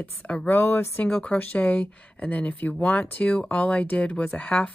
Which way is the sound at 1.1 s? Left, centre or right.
Centre.